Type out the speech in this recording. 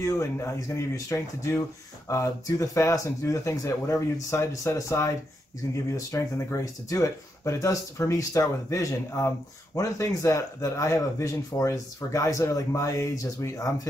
You, and He's going to give you strength to do the fast and do the things that whatever you decide to set aside, He's going to give you the strength and the grace to do it. But it does, for me, start with vision. One of the things that I have a vision for is for guys that are like my age, I'm